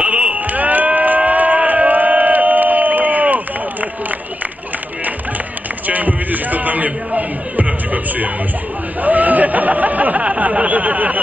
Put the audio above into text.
Brawo! Chciałem powiedzieć, że to dla mnie prawdziwa przyjemność.